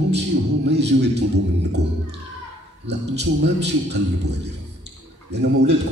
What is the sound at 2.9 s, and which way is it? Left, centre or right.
A man's voice, right.